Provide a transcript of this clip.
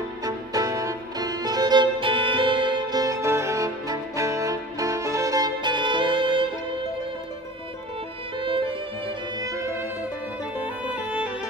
(no speech)